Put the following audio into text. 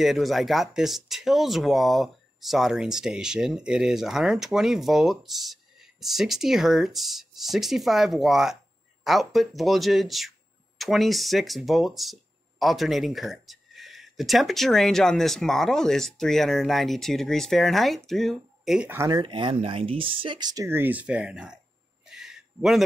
Did was I got this Tilswall soldering station. It is 120 volts, 60 hertz, 65 watt, output voltage 26 volts, alternating current. The temperature range on this model is 392 degrees Fahrenheit through 896 degrees Fahrenheit. One of the